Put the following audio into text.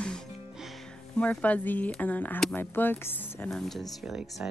More fuzzy. And then I have my books, and I'm just really excited.